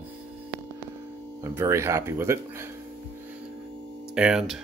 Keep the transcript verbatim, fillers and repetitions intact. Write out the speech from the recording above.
I'm very happy with it. And